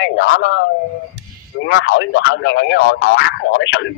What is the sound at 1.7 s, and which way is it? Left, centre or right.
Speech, left.